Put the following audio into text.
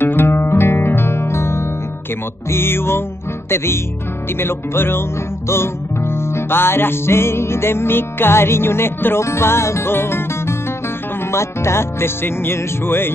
¿Qué motivo te di? Dímelo pronto, para hacer de mi cariño un estropajo. Mataste en mi ensueño.